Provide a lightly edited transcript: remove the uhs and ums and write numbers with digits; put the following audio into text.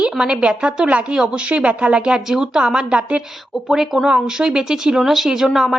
মানে ব্যথা তো লাগেই, অবশ্যই ব্যথা লাগে। আর যেহেতু আমার দাঁতের ওপরে কোনো অংশই বেঁচে ছিল না, সেই জন্য আমার।